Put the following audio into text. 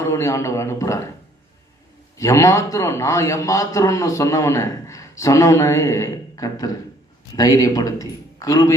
ஆண்டவர் அனுப்புறாரு. எம்மாத்திரம் நான் எம்மாத்திரம்னு சொன்னவனே கர்த்தர் தைரியப்படுத்தி கிருபை.